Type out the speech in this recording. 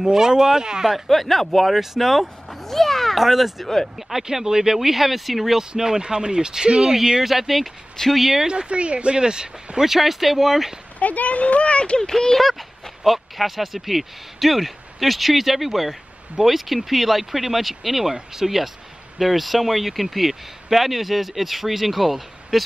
More water? Yeah. But what, not water, snow? Yeah. All right, let's do it. I can't believe it. We haven't seen real snow in how many years? 2 years, I think. 2 years? No, 3 years. Look at this. We're trying to stay warm. Is there anywhere I can pee? Burp. Oh, Cass has to pee. Dude, there's trees everywhere. Boys can pee like pretty much anywhere. So yes, there is somewhere you can pee. Bad news is it's freezing cold. This